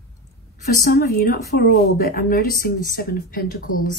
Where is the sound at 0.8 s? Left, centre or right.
Left.